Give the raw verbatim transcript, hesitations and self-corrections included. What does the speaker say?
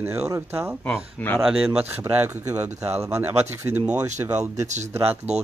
Euro betaald. Oh, nou. Maar alleen wat gebruik ik wel betalen. Want wat ik vind het mooiste wel, dit is draadloos.